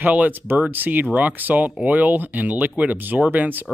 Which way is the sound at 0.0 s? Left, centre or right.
Right.